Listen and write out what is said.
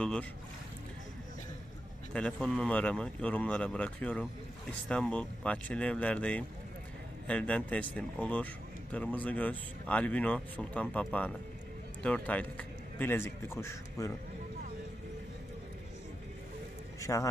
Olur. Telefon numaramı yorumlara bırakıyorum. İstanbul Bahçelievler'deyim. Elden teslim olur. Kırmızı göz albino sultan papağanı. 4 aylık bilezikli kuş. Buyurun. Şahane.